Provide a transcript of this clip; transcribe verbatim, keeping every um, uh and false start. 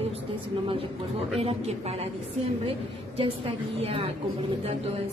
Usted, si no mal recuerdo, era que para diciembre ya estaría complementada toda.